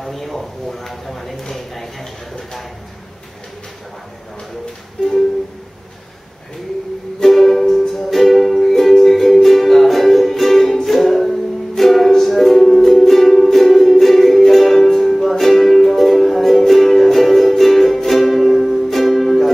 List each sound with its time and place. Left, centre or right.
0.0 s speech: centre
1.5 s a sound: centre
5.0 s music: centre
7.2 s music: centre